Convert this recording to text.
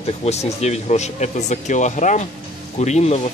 89 грошей. Это за килограмм куриного.